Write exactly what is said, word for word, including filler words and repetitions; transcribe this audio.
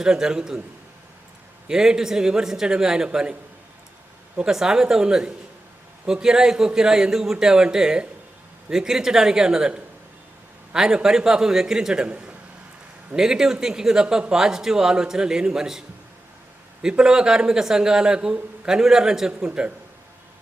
జరుగుతుంది. ఏఐటీయూసీని విమర్శించడమే ఆయన పని. ఒక సామెత ఉన్నది, కొక్కిరాయి కొక్కిరాయి ఎందుకు పుట్టావంటే వెక్కిరించడానికే అన్నదట. ఆయన పని పాపం వెక్కిరించడమే. నెగిటివ్ థింకింగ్ తప్ప పాజిటివ్ ఆలోచన లేని మనిషి. విప్లవ కార్మిక సంఘాలకు కన్వీనర్ అని చెప్పుకుంటాడు.